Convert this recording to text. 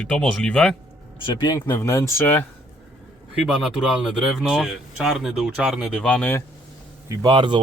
Czy to możliwe? Przepiękne wnętrze, chyba naturalne drewno, czarny dół, czarne dywany i bardzo